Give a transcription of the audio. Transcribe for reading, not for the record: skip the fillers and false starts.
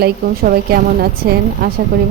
আলাইকুম, সবাই কেমন আছেন? আশা করি।